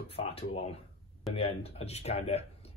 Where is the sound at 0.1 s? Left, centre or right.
Left.